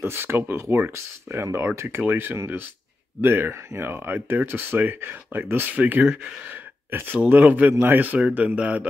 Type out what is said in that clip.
The sculpt works and the articulation is there. You know, I dare to say, like, this figure, it's a little bit nicer than that.